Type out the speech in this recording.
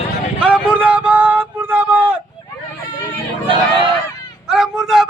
अरे मुर्दाबाद, मुर्दाबाद, अरे मुर्दाबाद।